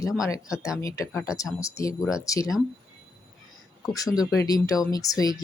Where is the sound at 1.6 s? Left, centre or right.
Centre.